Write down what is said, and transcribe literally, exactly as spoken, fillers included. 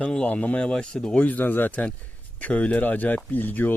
İnsanoğlu anlamaya başladı. O yüzden zaten köylere acayip bir ilgi.